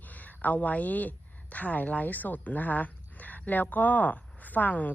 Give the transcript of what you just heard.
เอาไว้ถ่ายไลฟ์สดนะคะ แล้วก็ฝั่ง